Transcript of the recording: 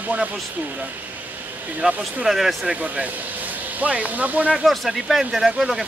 Buona postura, quindi la postura deve essere corretta. Poi una buona corsa dipende da quello che